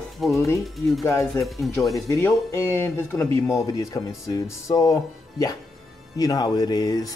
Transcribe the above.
Hopefully you guys have enjoyed this video, and there's gonna be more videos coming soon. So yeah, you know how it is.